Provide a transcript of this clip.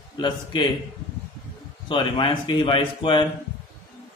Plus k, sorry, minus के ही Y square.